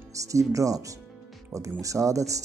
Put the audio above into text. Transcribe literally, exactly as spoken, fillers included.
ستيف جوبز. وبمساعدة.